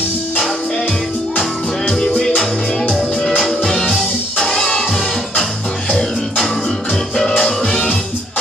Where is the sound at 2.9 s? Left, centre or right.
Centre.